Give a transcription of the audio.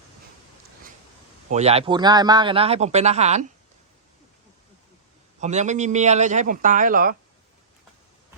โหยายพูดง่ายมากเลยนะ ให้ผมเป็นอาหาร ผมยังไม่มีเมียเลยจะให้ผมตายเหรอ?